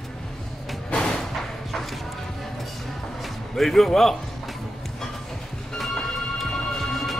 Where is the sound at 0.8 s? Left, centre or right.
Left.